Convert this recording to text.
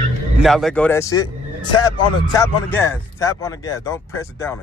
Now let go of that shit. Tap on the gas. Tap on the gas. Don't press it down.